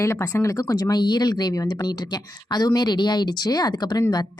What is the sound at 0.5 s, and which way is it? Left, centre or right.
Speech, left.